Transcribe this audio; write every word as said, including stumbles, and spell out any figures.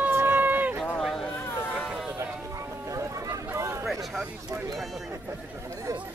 Rich, how do you find rendering the footage of